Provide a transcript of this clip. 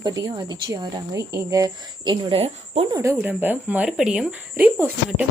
பற்றியும் அதிர்ச்சி ஆகிறாங்க. எங்க என்னோட பொண்ணோட உடம்பை மறுபடியும் ரீபோஸ்ட்மார்ட்டம்.